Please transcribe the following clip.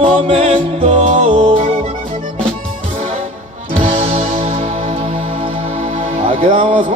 Momento. Aquí quedamos.